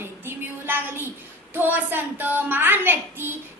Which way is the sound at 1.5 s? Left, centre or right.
Right.